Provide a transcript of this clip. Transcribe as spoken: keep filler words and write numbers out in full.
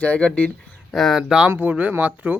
জায়গাটির দাম পড়বে মাত্র।